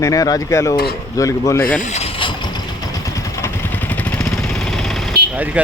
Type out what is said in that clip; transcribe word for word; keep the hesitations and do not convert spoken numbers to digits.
నేనే రాజకీయాలు జోలికి పోలే, కానీ రాజకీయాలు.